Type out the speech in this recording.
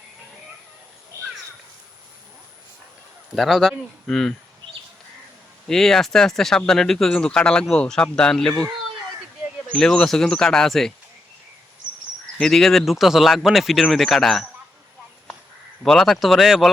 দাঁড়াও দাঁড়াও। এই আস্তে আস্তে সাবধানে ঢুকো, কিন্তু কাটা লাগবো, সাবধান। লেবু লেবু গাছও কিন্তু কাটা আছে। এদিকে যে ঢুকতেছ লাগবো না ফিটের মধ্যে কাটা। বলা থাকতে পারে, বলা।